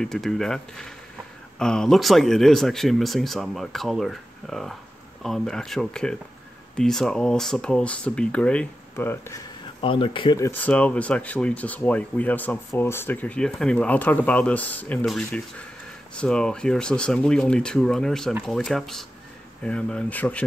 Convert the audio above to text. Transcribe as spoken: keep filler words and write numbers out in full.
To do that. Uh, looks like it is actually missing some uh, color uh, on the actual kit. These are all supposed to be gray, but on the kit itself, it's actually just white. We have some full sticker here. Anyway, I'll talk about this in the review. So here's assembly, only two runners and polycaps, and the instruction.